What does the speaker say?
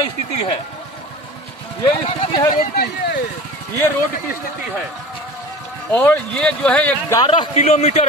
स्थिति है, ये स्थिति है रोड की, ये रोड की स्थिति है। और ये जो है 11 किलोमीटर।